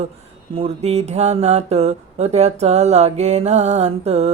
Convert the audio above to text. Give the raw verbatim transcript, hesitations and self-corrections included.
मूर्ती ध्यानात त्याचा लागेना अंत.